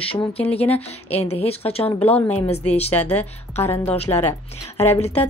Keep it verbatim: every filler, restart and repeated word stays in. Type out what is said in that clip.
Mumkinligini endi hech qachon bilolmaymiz, deyishadi qarindoshlari. Reabilitatsiya.